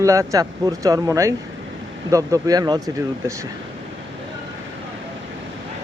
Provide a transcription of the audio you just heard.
চাঁদপুর চরমোনাই দপদপিয়া নলছিটির উদ্দেশ্যে।